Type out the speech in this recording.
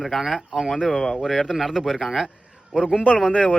இருக்காங்க. அவங்க வந்து ஒரு இடத்துல நடந்து போயிருக்காங்க. ஒரு கும்பல் வந்து.